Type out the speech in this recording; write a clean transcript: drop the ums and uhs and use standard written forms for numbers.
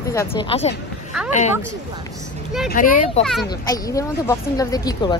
যাচ্ছে, আসেন। আরে বক্সিং গ্লাভস, এই ঈদের মধ্যে বক্সিং গ্লাভস দিয়ে কি করবা?